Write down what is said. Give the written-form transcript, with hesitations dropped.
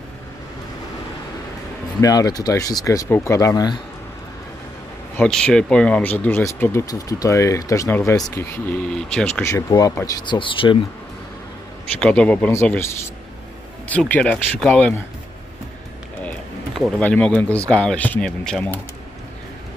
W miarę tutaj wszystko jest poukładane. Choć powiem wam, że dużo jest produktów tutaj też norweskich i ciężko się połapać co z czym. Przykładowo brązowy cukier, jak szukałem, kurwa, nie mogłem go znaleźć, nie wiem czemu.